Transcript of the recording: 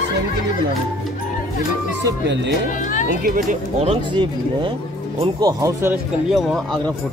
के लिए बना रहे थे, लेकिन इससे पहले उनके बेटे औरंगजेब ने उनको हाउस अरेस्ट कर लिया वहाँ आगरा फोर्ट।